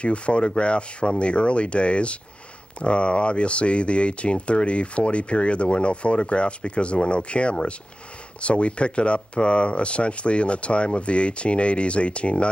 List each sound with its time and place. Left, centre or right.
0.0 s speech: left